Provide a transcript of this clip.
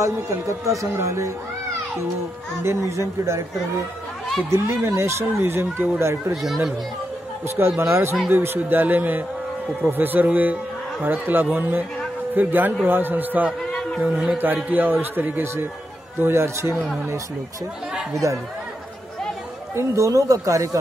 बाद में कलकत्ता संग्रहालय के वो इंडियन म्यूजियम के डायरेक्टर हुए, फिर दिल्ली में नेशनल म्यूजियम के वो डायरेक्टर जनरल हुए। उसके बाद बनारस हिंदू विश्वविद्यालय में वो प्रोफेसर हुए, भारत कला भवन में, फिर ज्ञान प्रवाह संस्था में उन्होंने कार्य किया और इस तरीके से 2006 में उन्होंने इस लोक से विदा ली। इन दोनों का कार्यकाल।